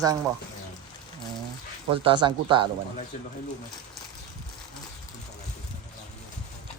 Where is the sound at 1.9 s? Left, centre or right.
Centre.